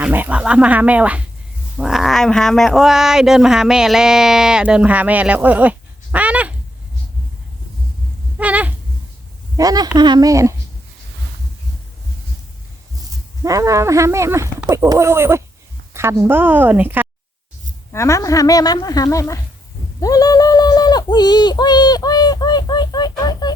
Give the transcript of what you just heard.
แม่มามาหาแม่ว่ะ ว้ายมาหาแม่โอ้ยเดินมาหาแม่แล้ว เดินมาหาแม่แล้วโอ้ยโอ้ยมานะ มานะ มานะมาหาแม่นะ มามามาหาแม่มาโอ้ยโอ้ยโอ้ยโอ้ย คันบ่นี่คัน มามามาหาแม่มามาหาแม่มา เร็วเร็วเร็วเร็วเร็วอุ้ยโอ้ยโอ้ยโอ้ยโอ้ยโอ้ยโอ้ยโอ้ย